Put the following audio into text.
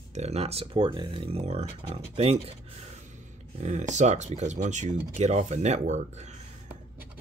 They're not supporting it anymore, I don't think. And it sucks because once you get off a network,